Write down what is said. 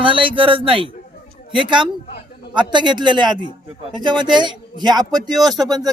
कोणालाही गरज नाही. हे काम आत्ता घेतलेलं आहे आधी. त्याच्यामध्ये हे आपत्ती व्यवस्थापनचं.